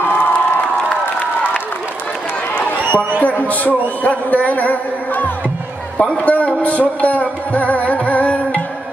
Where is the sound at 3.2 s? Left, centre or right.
Left.